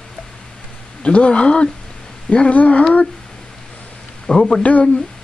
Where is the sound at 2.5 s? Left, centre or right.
Left.